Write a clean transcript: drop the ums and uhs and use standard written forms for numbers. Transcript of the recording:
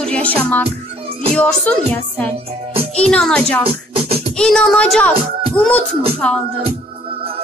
Yaşamak diyorsun ya sen. İnanacak, inanacak umut mu kaldı?